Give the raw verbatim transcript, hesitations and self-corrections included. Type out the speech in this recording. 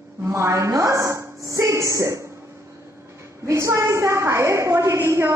minus six. Which one is the higher quantity here?